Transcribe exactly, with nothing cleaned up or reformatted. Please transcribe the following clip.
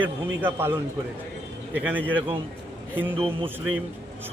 ভূমিকা পালন করেছে। এখানে যেরকম হিন্দু, মুসলিম।